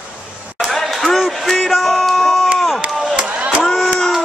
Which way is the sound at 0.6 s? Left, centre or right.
Centre.